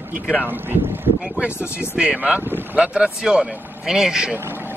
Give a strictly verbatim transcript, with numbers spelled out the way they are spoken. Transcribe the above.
i crampi. Con questo sistema la trazione finisce.